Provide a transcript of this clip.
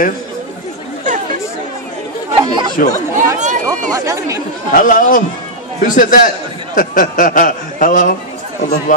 Yeah, sure. Hello. Who said that? Hello. On the